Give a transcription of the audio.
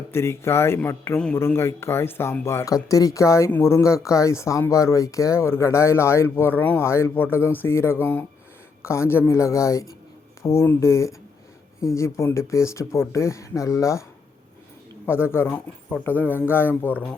கத்திரிக்காய் மற்றும் முருங்கைக்காய் சாம்பார். கத்திரிக்காய் முருங்கைக்காய் சாம்பார் வைக்க ஒரு கடாயில் ஆயில் போடுறோம். ஆயில் போட்டதும் சீரகம், காஞ்ச மிளகாய், பூண்டு, இஞ்சி பூண்டு பேஸ்ட்டு போட்டு நல்லா வதக்கிறோம். போட்டதும் வெங்காயம் போடுறோம்.